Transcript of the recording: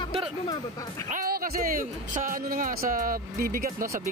Pero bumababa. Ah, oo, kasi sa ano na nga, sa bibigat, no, sa